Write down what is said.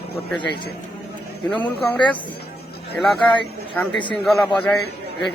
করতে চাইছে। তৃণমূল কংগ্রেস এলাকায় শান্তি শৃঙ্খলা বজায় রেখে।